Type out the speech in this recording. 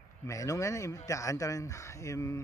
Meinungen der anderen im